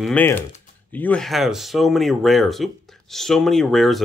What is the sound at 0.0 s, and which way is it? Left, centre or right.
Speech, centre.